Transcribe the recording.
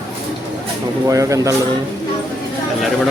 നമുക്ക് പോയൊക്കെ എന്താ ഉള്ളത്? എല്ലാവരും ഇവിടെ.